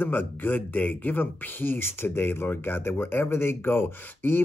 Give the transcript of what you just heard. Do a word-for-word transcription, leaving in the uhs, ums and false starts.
Them a good day. Give them peace today, Lord God, that wherever they go, even